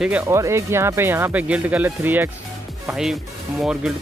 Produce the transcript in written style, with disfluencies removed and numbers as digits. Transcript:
ठीक है। और एक यहाँ पे गिल्ड कर ले 3x भाई, मोर गिल्ड।